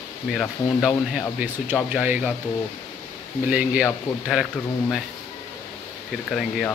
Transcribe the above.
मेरा phone down है, अब ये स्विच ऑफ जाएगा तो मिलेंगे आपको डायरेक्ट रूम में, फिर करेंगे।